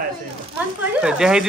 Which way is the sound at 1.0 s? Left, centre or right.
Centre.